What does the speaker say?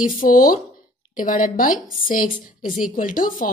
4 divided by 6 is equal to